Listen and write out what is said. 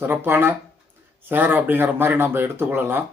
சிறப்பான ஷேர் அப்படிங்கிற மாதிரி நம்ம எடுத்துக்கொள்ளலாம்.